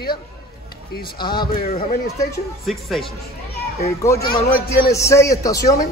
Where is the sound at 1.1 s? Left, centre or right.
Centre.